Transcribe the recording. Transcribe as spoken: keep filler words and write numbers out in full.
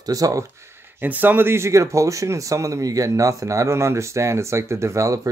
There's all, in some of these you get a potion, and some of them you get nothing. I don't understand. It's like the developer.